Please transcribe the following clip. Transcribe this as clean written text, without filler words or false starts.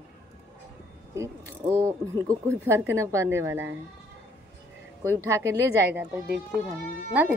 वो इनको कोई फर्क ना पड़ने वाला है, कोई उठा के ले जाएगा तो देखते रहेंगे ना।